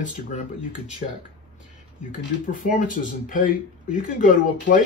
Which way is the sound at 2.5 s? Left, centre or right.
Left.